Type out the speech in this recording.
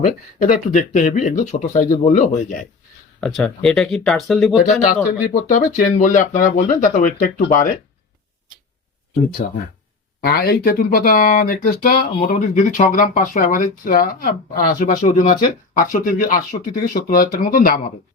এটা একটু দেখতে হেভি, এগুলো ছোট সাইজের বললেও হয়ে যায়। আচ্ছা, এটা কি টার্সেল দিয়ে পরতে হয় না এটা টার্সেল দিয়ে পড়তে হবে, চেন বললে আপনারা বলবেন, তাতে ওয়েটটা একটু বাড়ে। আচ্ছা, হ্যাঁ। আর এই তেঁতুল পাতা নেকলেসটা মোটামুটি যদি 6 গ্রাম 500 অ্যাভারেজ আশেপাশে ওজন আছে, 68 থেকে 70 হাজার টাকার মতন দাম হবে।